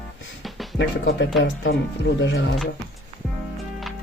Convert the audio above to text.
Jak wykopię teraz tą rudę żelaza.